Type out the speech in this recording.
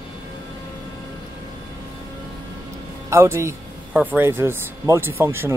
Oudie perforated multifunctional